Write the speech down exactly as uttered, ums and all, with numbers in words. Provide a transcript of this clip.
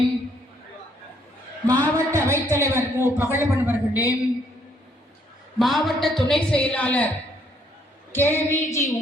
மாவட்ட அவைத்தலைவர் மு. பகலவன் அவர்களே, மாவட்ட துணை செயலாளர் K V G.